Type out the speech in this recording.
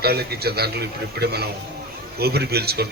ఇచ్చే దాంట్లో ఇప్పుడిప్పుడే మనం ఊపిరి పీల్చుకుంటున్నాం.